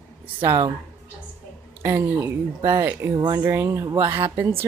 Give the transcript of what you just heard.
So, and you bet you're wondering what happens.